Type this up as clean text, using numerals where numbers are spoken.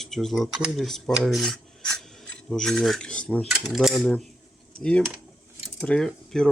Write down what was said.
З латуні спаяні. Дуже якісно. Далі. І три.